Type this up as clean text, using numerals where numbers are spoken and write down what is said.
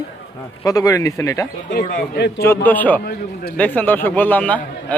কত করে নিচ্ছেন এটা? 1400। দেখছেন দর্শক, বললাম না।